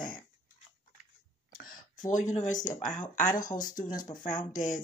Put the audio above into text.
That. Four University of Idaho students were found dead.